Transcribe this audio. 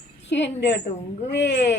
എന്റെ ടുങ്കുവേ.